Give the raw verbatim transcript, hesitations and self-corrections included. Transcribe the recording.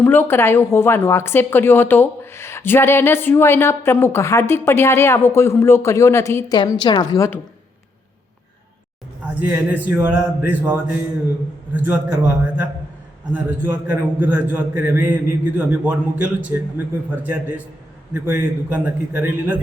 હુમલો કરાયો હોવાનો આક્ષેપ કર્યો હતો, જ્યારે એનએસયુઆઈના પ્રમુખ હાર્દિક પઢિયારે આવો કોઈ હુમલો કર્યો નથી તેમ જણાવ્યું હતું. આજે એનએસયુવાળા ડ્રેસ બાબતે રજૂઆત કરવા આવ્યા હતા અને રજૂઆત કરે, ઉગ્ર રજૂઆત કરી. અમે મેં કીધું, અમે બોર્ડ મૂકેલું જ છે, અમે કોઈ ફરજિયાત ડ્રેસ ને કોઈ દુકાન નક્કી કરેલી નથી.